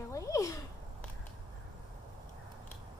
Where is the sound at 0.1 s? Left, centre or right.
Centre.